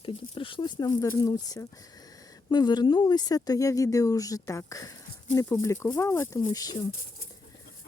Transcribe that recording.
Тоді прийшлось нам вернутися. Ми вернулися, то я відео вже так не публікувала, тому що.